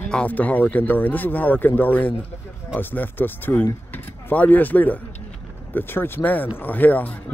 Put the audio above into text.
After Hurricane Dorian. This is Hurricane Dorian has left us to. 5 years later, the churchmen are here.